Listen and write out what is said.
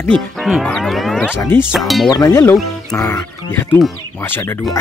Nih, ada warna orange lagi sama warna yellow. Nah, lihat tuh, masih ada dua.